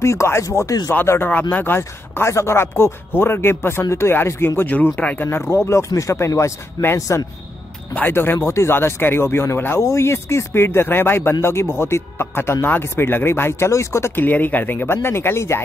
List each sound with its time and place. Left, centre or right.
0.0 s speech: left
1.0 s speech: left
5.5 s speech: left
7.9 s speech: left
8.4 s speech: left
14.2 s speech: left